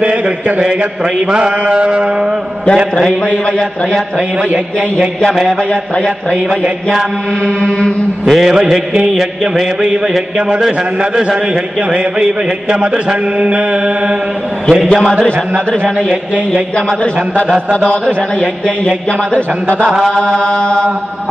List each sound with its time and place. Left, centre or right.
0.0 s mantra: right
8.3 s mantra: centre
8.9 s mantra: centre
11.0 s mantra: right
14.7 s a man's voice: centre
16.7 s a man's voice: left
20.1 s mantra: left